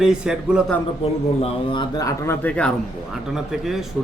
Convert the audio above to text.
এই সেটগুলো তো আমরা বললাম আমাদের 8 আনা থেকে আরম্ভ, 8 আনা থেকে শুরু।